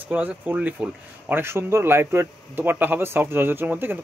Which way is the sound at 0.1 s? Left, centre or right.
Right.